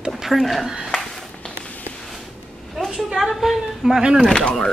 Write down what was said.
The printer. Don't you got a printer? My internet don't work.